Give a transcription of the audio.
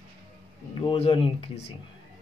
Goes on increasing.